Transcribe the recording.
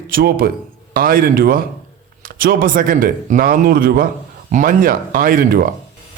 ചുവപ്പ് 1000 രൂപ, ചുവപ്പ് സെക്കൻഡ് 400 രൂപ, മഞ്ഞ 1000 രൂപ.